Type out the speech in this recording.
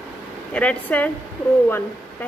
Red sand row 1.